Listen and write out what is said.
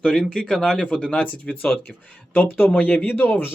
Сторінки каналів 11%. Тобто моє відео вже.